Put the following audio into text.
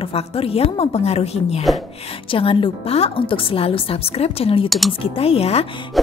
Faktor yang mempengaruhinya. Jangan lupa untuk selalu subscribe channel YouTube Miss kita ya.